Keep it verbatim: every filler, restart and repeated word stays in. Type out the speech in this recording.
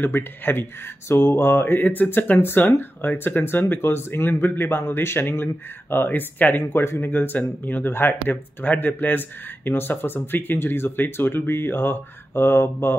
A bit heavy. So uh, it's it's a concern. Uh, it's a concern because England will play Bangladesh, and England uh, is carrying quite a few niggles, and you know they've had they've, they've had their players you know suffer some freak injuries of late. So it'll be uh, uh,